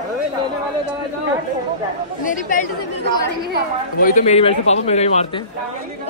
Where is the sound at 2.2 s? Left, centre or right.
Left.